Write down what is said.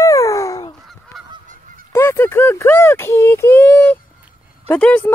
Girl. That's a good girl, Kiki. But there's